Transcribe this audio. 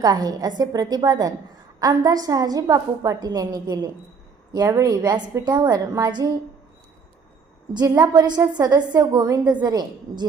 आहे, असे प्रतिपादन आमदार शहाजी बापू पाटील यांनी केले. यावेळी व्यासपीठावर माजी जिल्हा परिषद सदस्य गोविंद जरे.